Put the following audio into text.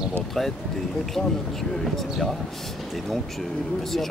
De retraite, des cliniques, etc. Et donc, ces gens.